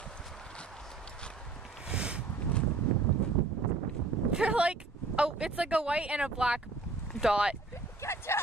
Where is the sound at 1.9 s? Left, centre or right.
Centre.